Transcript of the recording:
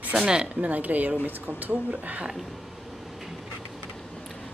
Sen är mina grejer och mitt kontor här.